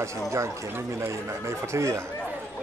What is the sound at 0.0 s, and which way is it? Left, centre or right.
Speech, right.